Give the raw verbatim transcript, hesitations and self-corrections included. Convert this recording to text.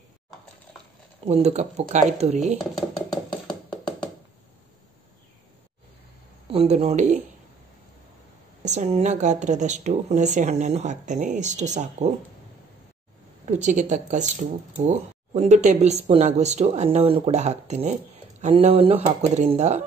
ಒಂದು ಕಪ್ಪು ಕಾಯಿ ತುರಿ, ಒಂದು ನೋಡಿ ಸಣ್ಣ ಗಾತ್ರದಷ್ಟು ಹುಣಸೆ ಹಣ್ಣನ್ನು ಹಾಕ್ತೇನೆ, ಇಷ್ಟು ಸಾಕು. ರುಚಿಗೆ ತಕ್ಕಷ್ಟು ಉಪ್ಪು, ಒಂದು ಟೇಬಲ್ ಸ್ಪೂನ್ ಆಗುವಷ್ಟು ಅನ್ನವನ್ನು ಕೂಡ ಹಾಕ್ತೇನೆ. ಅನ್ನವನ್ನು ಹಾಕೋದ್ರಿಂದ.